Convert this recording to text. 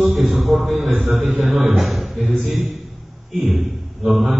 Que soporten la estrategia 9, es decir, ir normalmente.